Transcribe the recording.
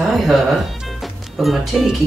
Her, but my titty keeps.